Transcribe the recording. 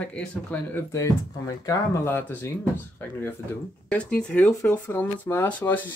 Ga ik eerst een kleine update van mijn kamer laten zien. Dat ga ik nu even doen. Er is niet heel veel veranderd, maar zoals je